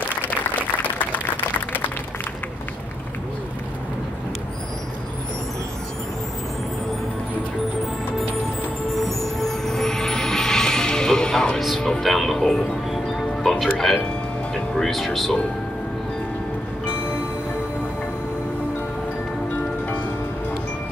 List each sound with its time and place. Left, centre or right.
9.4 s music: centre
12.0 s music: centre
14.0 s music: left
14.8 s speech: centre